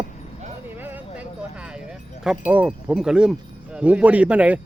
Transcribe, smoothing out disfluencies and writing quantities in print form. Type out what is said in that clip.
ครับ โอ้ ผมก็ลืม หูบ่ดีปานใด